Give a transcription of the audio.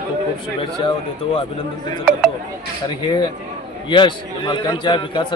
खूप खूप शुभेच्छा देतो, अभिनंदन त्यांचं करतो, कारण हे यश हे मालकांच्या विकासात.